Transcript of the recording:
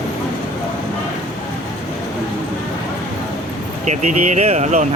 เก็บดีๆเด้อหล่น